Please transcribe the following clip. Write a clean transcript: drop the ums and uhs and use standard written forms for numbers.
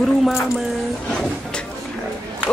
Voodoo mama.